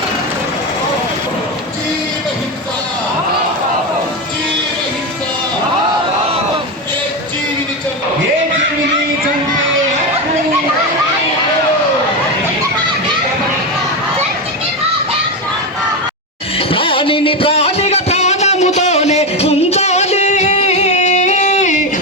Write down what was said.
జీవహింస, జీవహింస, ఏ జీవిని చంపే హక్కు. ప్రాణిని ప్రాణిగా ప్రాణముతోనే ఉంచాలి.